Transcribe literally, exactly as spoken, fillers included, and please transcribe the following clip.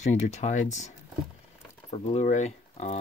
Stranger Tides for Blu-ray. Um,